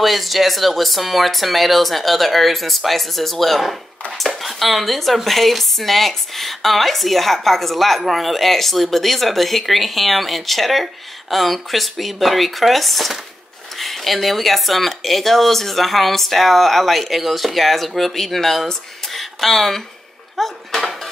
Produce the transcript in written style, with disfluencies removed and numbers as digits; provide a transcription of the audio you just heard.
Always jazz it up with some more tomatoes and other herbs and spices as well. These are Babe Snacks. I used to eat Hot Pockets a lot growing up, actually, but these are the hickory ham and cheddar, crispy buttery crust. And then we got some Eggos. These are home style. I like Eggos, you guys. I grew up eating those.